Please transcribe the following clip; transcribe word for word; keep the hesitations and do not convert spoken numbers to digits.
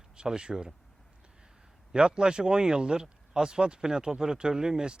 Çalışıyorum. Yaklaşık on yıldır asfalt plant operatörlüğü mesleği.